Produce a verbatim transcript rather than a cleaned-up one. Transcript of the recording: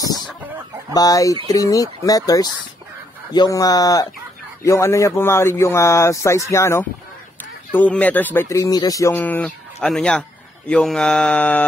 By three meters yung uh, yung ano niya po mga katrib, yung uh, size niya, ano, two meters by three meters yung ano niya, yung uh,